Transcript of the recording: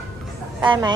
ได้ไหม